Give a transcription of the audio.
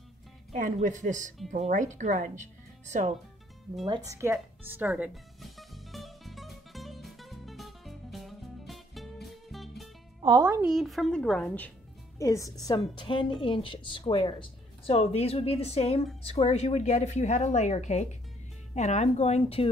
and with this bright grunge. So let's get started. All I need from the grunge is some 10-inch squares. So these would be the same squares you would get if you had a layer cake. And I'm going to